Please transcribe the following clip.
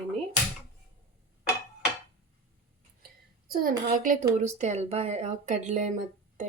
So ನಾನು ಆಗಲೇ ತೋರಿಸ್ದೆ ಅಲ್ವಾ, ಕಡಲೆ ಮತ್ತು.